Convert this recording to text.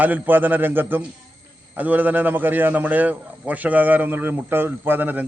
പാലുൽപാദന രംഗത്തും അതുപോലെ തന്നെ നമുക്കറിയാം നമ്മുടെ പോഷകാഹാരം എന്നുള്ളൊരു മുട്ട ഉൽപ്പാദന.